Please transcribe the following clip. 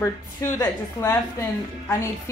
Number 2 that just left, and I need